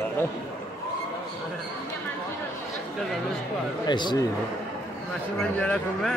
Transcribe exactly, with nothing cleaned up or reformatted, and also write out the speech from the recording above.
Eh sì. Ma si mangerà con me?